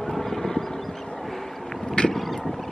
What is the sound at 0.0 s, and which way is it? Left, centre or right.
Vehicle, centre.